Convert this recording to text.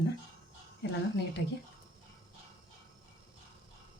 ಎಲ್ಲನೂ ನೀಟಾಗಿ.